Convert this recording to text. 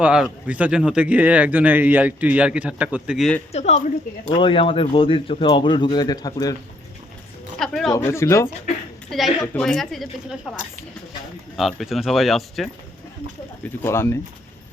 আর বিসর্জন হতে গিয়ে একজনে একটু ইয়ার্কি ঠাট্টা করতে গিয়ে চোখে অভ্র ঢুকে গেছে। ওই আমাদের বৌদির চোখে অবরো ঢুকে গেছে ঠাকুরের। অভ্র ঠাকুরের অভ্র ছিল। ঢুকে গেছে। তো যাই হোক, হয়ে গেছে, যে পেছনে সব আসছে। আর পেছনে সবাই আসছে, কিছু করার নেই।